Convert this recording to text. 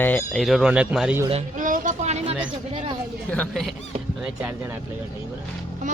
Hero રોનક મારી જોડે. પાણી માટે ઝઘડે રહે. અમે ચાર જણ આટલે બેઠા છીએ, બરાબર.